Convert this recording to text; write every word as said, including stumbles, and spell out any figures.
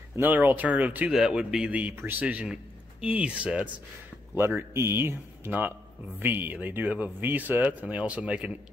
Another alternative to that would be the Precision E sets, letter E, not V. They do have a V set, and they also make an